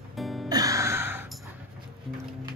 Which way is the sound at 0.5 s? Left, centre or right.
Centre.